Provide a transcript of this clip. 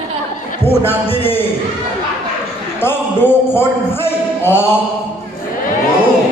ผู้นำที่ดี ต้องดูคนให้ออก โอ้